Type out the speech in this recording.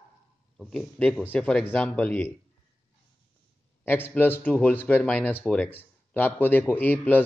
Okay, देखो से for example ये x plus 2 whole square minus 4x, तो आपको देखो a plus.